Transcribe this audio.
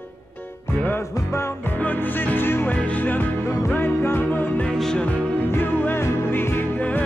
'Cause we found a good situation, the right combination, you and me, girl.